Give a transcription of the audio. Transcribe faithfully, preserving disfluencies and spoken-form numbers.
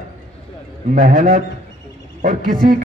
मेहनत और किसी।